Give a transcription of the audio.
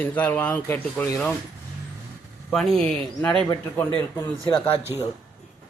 சார்பாகவும் கேட்டுக்கொள்கிறோம். பணி நடைபெற்று கொண்டிருக்கும் சில காட்சிகள்.